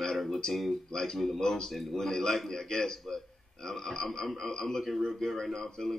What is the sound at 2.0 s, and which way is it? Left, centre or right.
Speech, centre.